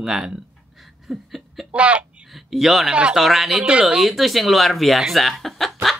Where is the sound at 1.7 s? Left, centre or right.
Centre.